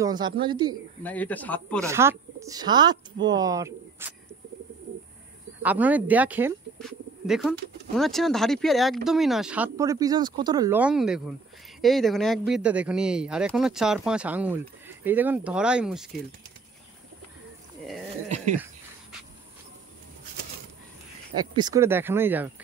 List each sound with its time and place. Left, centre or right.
0.0 s speech: centre
1.0 s speech: centre
1.9 s speech: centre
5.6 s speech: centre
18.3 s a sound: right
21.5 s speech: centre